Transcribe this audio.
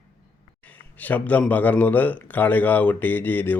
ശബ്ദം പകർന്നത് കാളികാവ് TG.